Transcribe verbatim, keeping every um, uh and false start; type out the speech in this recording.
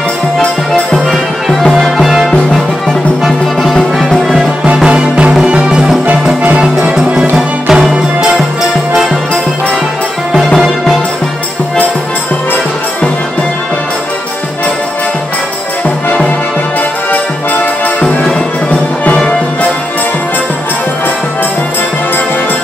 (no speech)